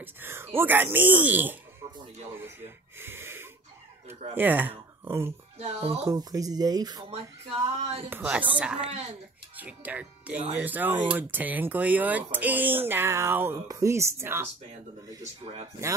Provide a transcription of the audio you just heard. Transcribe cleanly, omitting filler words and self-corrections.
Look at me! A purple and a yellow with you. They're grabbing Yeah. now. No. Uncle Crazy Dave. Oh my god. Plus Children. You're 13 years old. Technically you're a teen now. Please stop. Disband them and they just grab them. Now.